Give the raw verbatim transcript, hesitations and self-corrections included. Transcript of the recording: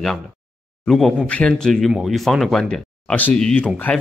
样的。如果不偏执于某一方的观点，而是以一种开。